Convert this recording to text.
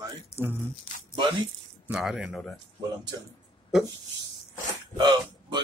Right? Mm-hmm. Bunny? No, I didn't know that. Well, I'm telling you. But.